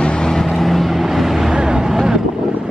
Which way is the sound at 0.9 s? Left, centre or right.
Centre.